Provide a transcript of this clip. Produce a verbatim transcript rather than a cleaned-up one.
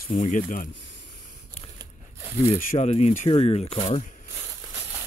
When we get done. I'll give you a shot of the interior of the car.